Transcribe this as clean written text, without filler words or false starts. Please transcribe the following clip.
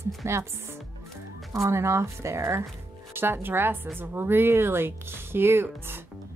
Snaps on and off there. That dress is really cute.